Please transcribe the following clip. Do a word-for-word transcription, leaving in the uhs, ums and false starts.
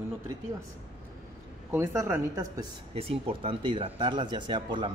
Nutritivas. Con estas ranitas pues es importante hidratarlas, ya sea por la